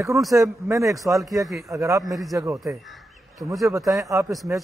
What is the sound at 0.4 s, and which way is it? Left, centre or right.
Speech, centre.